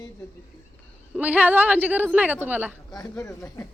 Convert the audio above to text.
मग ह्या दोघांची गरज नाही का तुम्हाला? काय गरज नाही.